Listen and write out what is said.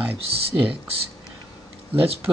6. Let's put